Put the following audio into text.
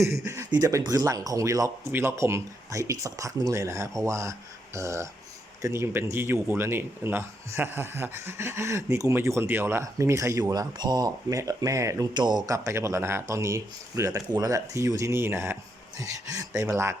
นี่จะเป็นพื้นหลังของ vlog ผมไปอีกสักพักนึงเลยนะฮะ เพราะว่า เออก็นี่มันเป็นที่อยู่กูแล้วนี่เนาะ นี่กูมาอยู่คนเดียวละไม่มีใครอยู่แล้วพ่อแม่แม่ลุงโจกลับไปกันหมดแล้วนะฮะ ตอนนี้เหลือแต่กูแล้วแหละที่อยู่ที่นี่นะฮะ ได้เวลา